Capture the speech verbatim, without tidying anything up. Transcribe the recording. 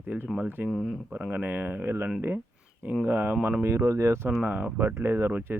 తెలిసి మల్చింగ్ పరంగానే వెళ్ళండి. ఇంకా మనం ఈరోజు వేస్తున్న ఫర్టిలైజర్ వచ్చేసి.